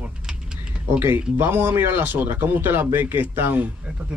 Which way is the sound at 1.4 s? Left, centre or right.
Right.